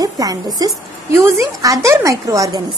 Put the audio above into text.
Plant disease using other microorganisms.